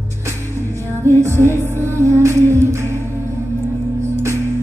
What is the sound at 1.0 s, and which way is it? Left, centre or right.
Music, right.